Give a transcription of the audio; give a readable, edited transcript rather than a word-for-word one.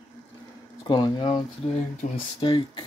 What's going on, y'all? Today, doing steak.